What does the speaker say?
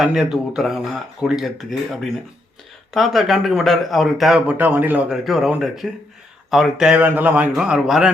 தண்ணி எடுத்து ஊற்றுறாங்களாம் குடிக்கிறதுக்கு அப்படின்னு. தாத்தா கண்டுக்க மாட்டார். அவருக்கு தேவைப்பட்டால் வண்டியில் உட்கார வச்சு ஒரு ரவுண்ட் அடிச்சு அவருக்கு தேவையானதெல்லாம் வாங்கிடுவோம். அவர் வர.